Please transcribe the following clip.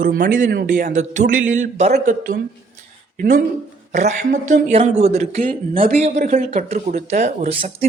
ஒரு மனிதனுடைய அந்த தொழிலில் பரக்கத்தும் இன்னும் ரஹ்மத்தும் இறங்குவதற்கு நபி அவர்கள் கற்றுக் கொடுத்த ஒரு சக்தி.